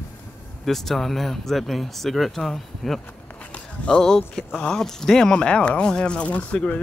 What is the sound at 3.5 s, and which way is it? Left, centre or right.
Walk, centre.